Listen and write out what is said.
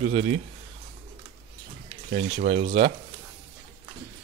Ali que a gente vai usar.